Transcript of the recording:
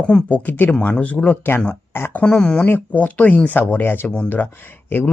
এরকম প্রকৃতির মানুষগুলো কেন এখনও মনে কত হিংসা ভরে আছে বন্ধুরা, এগুলো।